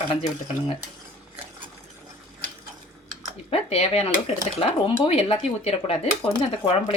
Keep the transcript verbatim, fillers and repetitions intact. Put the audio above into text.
கடைஞ்சி விட்டுக்கணுங்க. இப்போ தேவையான அளவுக்கு எடுத்துக்கலாம். ரொம்பவும் எல்லாத்தையும் ஊற்றிடக்கூடாது. கொஞ்சம் அந்த குழம்புல.